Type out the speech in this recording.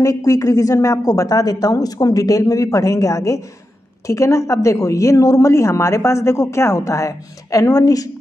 एक quick revision मैं आपको बता देता हूँ, इसको हम डिटेल में भी पढ़ेंगे आगे, ठीक है ना। अब देखो ये नॉर्मली हमारे पास देखो क्या होता है, N1।